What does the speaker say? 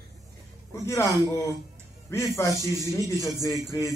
Kugira ngo bifashishije inyigisho za.